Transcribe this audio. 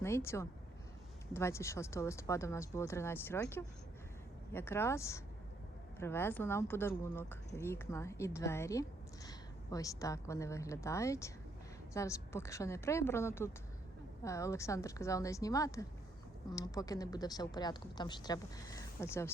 Річницю. 26 листопада у нас було 13 років. Якраз привезли нам подарунок, вікна і двері. Ось так вони виглядають. Зараз поки що не прибрано тут. Олександр казав не знімати, поки не буде все в порядку, бо там ще треба оце.